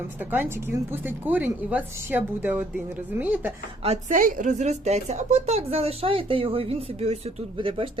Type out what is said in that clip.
Стаканчик, і він пустить корінь, і у вас ще буде один, розумієте? А цей розростеться. Або так залишаєте його, і він собі ось отут буде, бачите,